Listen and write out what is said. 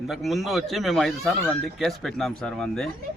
ఇంతకు ముందు వచ్చి మేము 5 సార్లు వంది కేసు పెట్టినాం సార్. వంది.